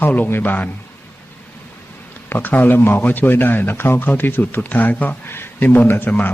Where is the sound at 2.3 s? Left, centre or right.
Left.